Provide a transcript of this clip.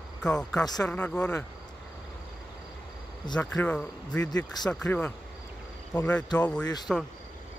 Kao kasarna gore. Zakriva vidik, sakriva. Pogledajte ovu isto.